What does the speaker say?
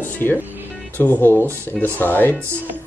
Here, two holes in the sides.